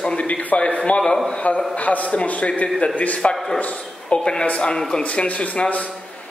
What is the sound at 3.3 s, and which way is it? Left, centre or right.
Speech, centre.